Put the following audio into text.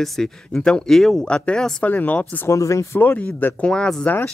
Então eu, até as Phalaenopsis, quando vem florida, com as hastes